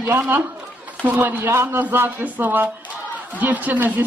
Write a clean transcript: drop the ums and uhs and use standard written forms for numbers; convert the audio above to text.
Мар'яна Запісова, дівчина зі